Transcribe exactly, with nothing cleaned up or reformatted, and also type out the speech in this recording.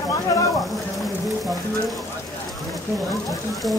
También.